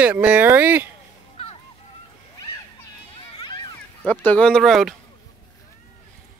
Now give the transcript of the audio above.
It, Mary. Up, they're going the road.